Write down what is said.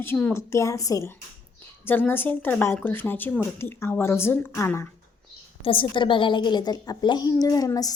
मूर्ती असेल, जर नसेल तर बाळकृष्णाची मूर्ती आवर्जून आणा. तसं तर बघायला गेलं तर आपल्या हिंदू धर्म.